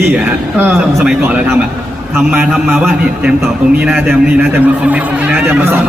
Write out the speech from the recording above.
อะฮะ สมัยก่อนเราทำอะทำมาทำมาว่านี่แจมตอบตรงนี้นะแจมนี่นะแจมมาคอมเมนต์ตรงนี้นะแจมมาส่อง